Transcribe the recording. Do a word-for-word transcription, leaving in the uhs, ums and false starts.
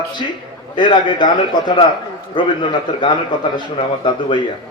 যাচ্ছি। এর আগে গানের কথাটা, রবীন্দ্রনাথের গানের কথাটা শুনে আমার দাদু ভাইয়া।